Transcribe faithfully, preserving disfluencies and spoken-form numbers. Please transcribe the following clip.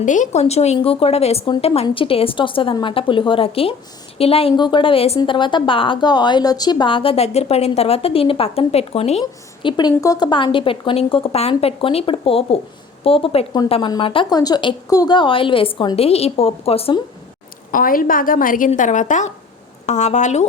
కొంచెం ఇంగు కూడా వేసుకుంటే మంచి టేస్ట్ వస్తుంది అనమాట పులిహోరకి. ఇలా ఇంగు కూడా వేసిన తర్వాత బాగా ఆయిల్ వచ్చి బాగా దగ్గర పడిన తర్వాత దీన్ని పక్కన పెట్టుకొని ఇప్పుడు ఇంకొక బాండి పెట్టుకొని ఇంకొక ప్యాన్ పెట్టుకొని ఇప్పుడు పోపు పోపు పెట్టుకుంటాం అనమాట. కొంచెం ఎక్కువగా ఆయిల్ వేసుకోండి ఈ పోపు కోసం. ఆయిల్ బాగా మరిగిన తర్వాత ఆవాలు.